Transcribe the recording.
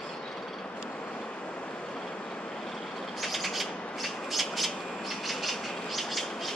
(no speech)